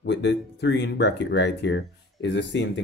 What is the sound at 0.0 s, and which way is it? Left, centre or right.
Speech, left.